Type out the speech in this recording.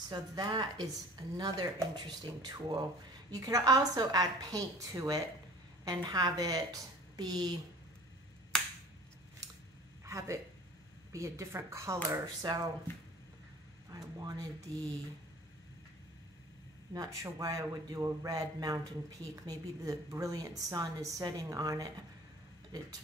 So that is another interesting tool. You could also add paint to it and have it be a different color. So I wanted the, not sure why I would do a red mountain peak. Maybe the brilliant sun is setting on it. It's